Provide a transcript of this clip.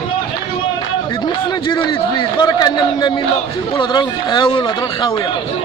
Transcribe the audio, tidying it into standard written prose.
إذن خصنا نديروا اليد في اليد، بارك عندنا من النميمة والهضره القهاوي والهضره الخاويه.